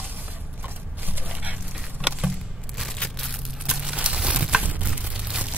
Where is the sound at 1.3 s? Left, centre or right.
Right.